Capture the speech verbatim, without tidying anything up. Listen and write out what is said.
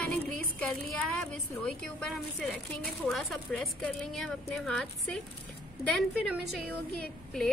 मैंने ग्रीस कर लिया है। अब इस लोई के ऊपर हम इसे रखेंगे, थोड़ा सा प्रेस कर लेंगे हम अपने हाथ से। Then फिर हमें चाहिए होगी एक प्लेट।